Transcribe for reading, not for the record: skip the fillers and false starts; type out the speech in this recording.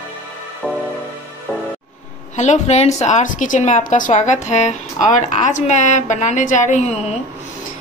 Hello friends, arts kitchen में आपका स्वागत है। और आज मैं बनाने जा रही हूँ।